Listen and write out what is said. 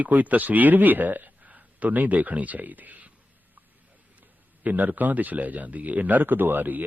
کوئی تصویر وی ہے تاں نہیں دیکھنی چاہیدی۔ ایہہ نرکاں دے چ لے جاندی ہے، ایہہ نرک دواری ہے۔